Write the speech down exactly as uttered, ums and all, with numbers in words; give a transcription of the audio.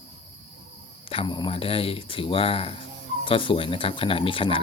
ทำออกมาได้ถือว่า ก็สวยนะครับ ขนาดมีขนาด